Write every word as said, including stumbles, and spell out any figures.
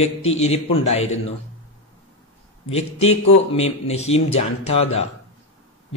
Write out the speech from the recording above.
വ്യക്തി ഇരിപ്പുണ്ടായിരുന്നു. വ്യക്തി കോ മേം നഹീം ജാൻതാ താ.